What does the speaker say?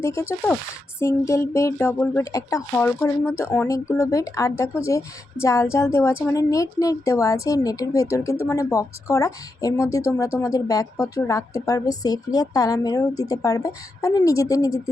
দেখেছো তো, single bed, double bed, একটা হল ঘরের মধ্যে অনেকগুলো বেড। আর দেখো যে জাল জাল দেওয়া আছে, মানে নেট নেট দেওয়া আছে। এই নেটের ভেতর কিন্তু মানে বক্স করা, এর মধ্যে তোমরা তোমাদের ব্যাগপত্র রাখতে পারবে সেফলি, আর তালা মেরেও দিতে পারবে, মানে নিজেদের নিজেদের।